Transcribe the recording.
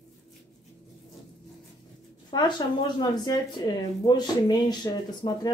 Фарша можно взять больше, меньше, это смотря.